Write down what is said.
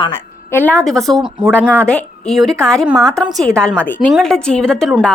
എല്ലാ ദിവസവും മുടങ്ങാതെ ഈ ഒരു കാര്യം മാത്രം ചെയ്താൽ മതി. നിങ്ങളുടെ ജീവിതത്തിൽ.